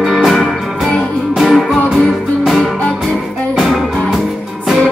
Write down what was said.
Thank you for giving me a different life.